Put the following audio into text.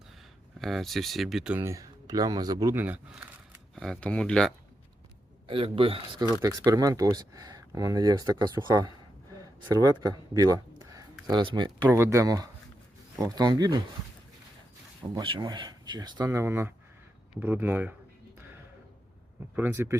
ці всі бітумні плями, забруднення. Тому для, як би сказати, експерименту, ось у мене є ось така суха серветка біла. Зараз ми проведемо по автомобілю. Побачимо, чи стане вона брудною. В принципі,